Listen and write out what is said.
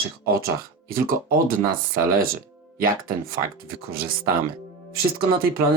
Oczach i tylko od nas zależy, jak ten fakt wykorzystamy. Wszystko na tej planecie.